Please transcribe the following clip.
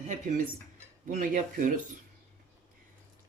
Hepimiz bunu yapıyoruz.